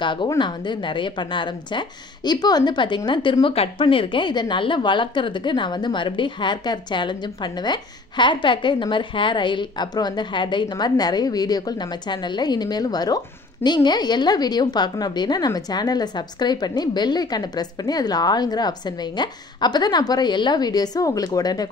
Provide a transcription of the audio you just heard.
நான் வந்து நிறைய பண்ண ஆரம்பித்தேன். இப்போ வந்து பார்த்திங்கன்னா திரும்ப கட் பண்ணியிருக்கேன். இதை நல்லா வளர்க்குறதுக்கு நான் வந்து மறுபடியும் ஹேர் கேர் சேலஞ்சும் பண்ணுவேன். ஹேர் பேக்கு, இந்த மாதிரி ஹேர் ஆயில், அப்புறம் வந்து ஹேர் டை, இந்த மாதிரி நிறைய வீடியோக்கள் நம்ம சேனலில் இனிமேலும் வரும். நீங்கள் எல்லா வீடியோவும் பார்க்கணும் அப்படின்னா நம்ம சேனலை சப்ஸ்கிரைப் பண்ணி பெல் ஐக்கானை ப்ரெஸ் பண்ணி அதில் ஆளுங்கிற ஆப்ஷன் வைங்க. அப்போ தான் நான் போகிற எல்லா வீடியோஸும் உங்களுக்கு உடனே.